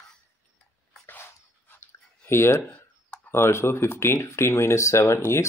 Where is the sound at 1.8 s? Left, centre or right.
Left.